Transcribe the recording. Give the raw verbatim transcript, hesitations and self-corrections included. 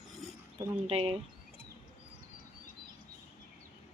അപ്പോൾ നമ്മുടെ.